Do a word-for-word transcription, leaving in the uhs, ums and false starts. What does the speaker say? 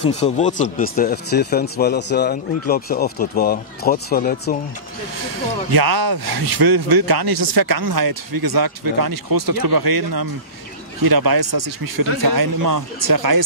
Verwurzelt bist der F C-Fans, weil das ja ein unglaublicher Auftritt war, trotz Verletzungen. Ja, ich will, will gar nicht, das ist Vergangenheit, wie gesagt, will ja. gar nicht groß darüber reden. Ähm, jeder weiß, dass ich mich für den Verein immer zerreiße.